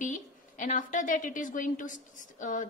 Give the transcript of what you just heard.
P, and after that it is going to